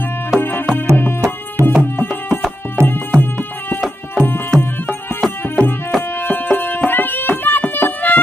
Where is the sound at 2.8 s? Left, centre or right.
Right.